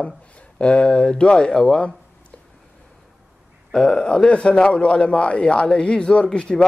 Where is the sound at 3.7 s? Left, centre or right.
Centre.